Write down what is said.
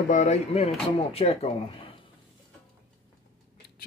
About 8 minutes, I'm gonna check on them.